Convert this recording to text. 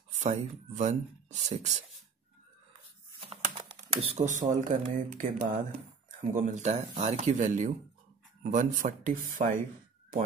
516। इसको सॉल्व करने के बाद हमको मिलता है आर की वैल्यू 145.